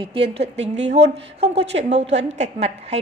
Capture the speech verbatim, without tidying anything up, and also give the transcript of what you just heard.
Tiên thuận tình ly hôn, không có chuyện mâu thuẫn, cạch mặt hay.